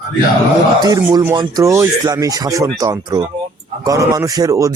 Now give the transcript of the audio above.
মুক্তির মূলমন্ত্র ইসলামী শাসনতন্ত্র, গণমানুষের।